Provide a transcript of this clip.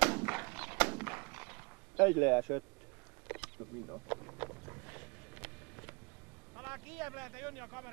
Egy leesett. Talán kijebb lehet jönni a kamera.